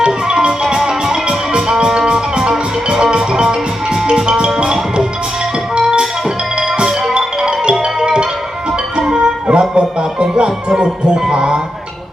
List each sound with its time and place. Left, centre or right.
0.8 s music: centre
1.3 s music: right